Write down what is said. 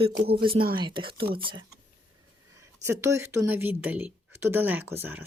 Той, кого ви знаєте, хто це? Це той, хто на віддалі, хто далеко зараз.